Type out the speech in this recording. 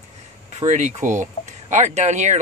Pretty cool. All right, down here it